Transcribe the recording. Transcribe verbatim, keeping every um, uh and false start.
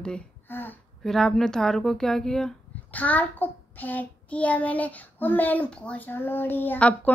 हाँ। फिर आपने थार को क्या किया? थार को फेंक दिया मैंने और मैंने भोजन दिया। अब।